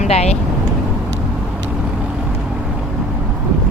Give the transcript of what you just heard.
ใด